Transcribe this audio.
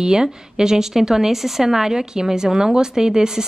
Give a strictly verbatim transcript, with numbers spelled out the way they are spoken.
E a gente tentou nesse cenário aqui, mas eu não gostei desse.